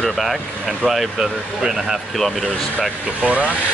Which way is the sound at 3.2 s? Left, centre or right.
Right.